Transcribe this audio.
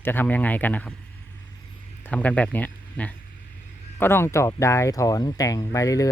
จะทำยังไงกันนะครับ ทำกันแบบเนี้ยนะ ก็ต้องจอบดายถอนแต่งไปเรื่อยๆ